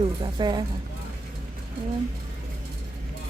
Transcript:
ดูกาแฟค่ะ